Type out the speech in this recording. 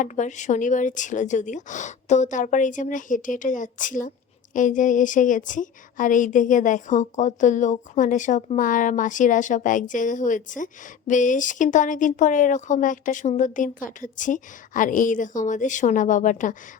হাটবার শনিবার ছিল যদিও। তো তারপর এই যে আমরা হেঁটে হেঁটে যাচ্ছিলাম, এই যে এসে গেছি। আর এই দিকে দেখো কত লোক, মানে সব মাসিরা সব এক জায়গায় হয়েছে। বেশ কিন্তু অনেকদিন পরে এরকম একটা সুন্দর দিন কাটাচ্ছি। আর এই দেখো আমাদের সোনা বাবাটা।